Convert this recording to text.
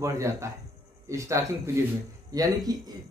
बढ़ जाता है स्टार्टिंग पीरियड में, यानी कि।